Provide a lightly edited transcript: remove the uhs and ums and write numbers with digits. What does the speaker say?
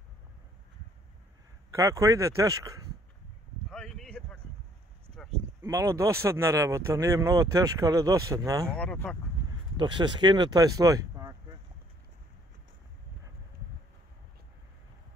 Kako ide, teško? Pa i nije tako strašno. Malo dosadna rabota, nije mnogo teška, ali dosadna. Mora tako. Dok se skine taj sloj. Tako je.